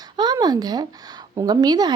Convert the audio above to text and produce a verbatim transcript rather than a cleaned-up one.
ஆமாங்க, உங்கள் மீது.